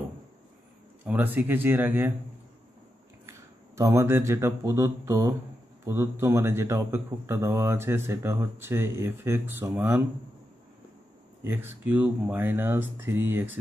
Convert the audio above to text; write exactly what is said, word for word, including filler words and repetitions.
আমরা শিখেছি এর আগে। তো আমাদের যেটা প্রদত্ত, প্রদত্ত মানে যেটা অপেক্ষকটা দেওয়া আছে, সেটা হচ্ছে এফ এক্স সমান x cube minus three x।